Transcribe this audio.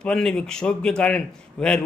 उत्पन्न विक्षोभ के कारण वह।